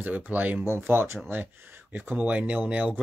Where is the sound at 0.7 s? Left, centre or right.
Right.